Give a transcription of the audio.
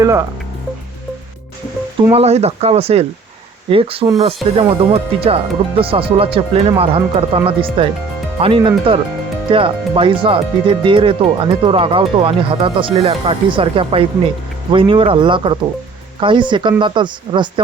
तुम्हालाही धक्का बसेल. एक सून रस्त्याच्या मधोमध तिच्या वृद्ध सासूला चपलेने मारहाण करताना दिसत आहे आणि नंतर त्या बाईचा तिथे देर येतो आणि तो रागावतो आणि हातात असलेल्या काठीसारख्या पाईपने वहिनीवर हल्ला करतो. काही सेकंदातच रस्त्या.